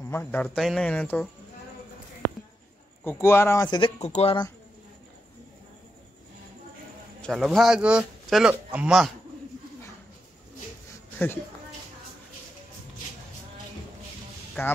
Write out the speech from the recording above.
अम्मा डरता ही नहीं इन्हें तो। कुकू आ रहा वहां से, देख कुकू आ रहा। चलो भागो, चलो अम्मा। कहाँ?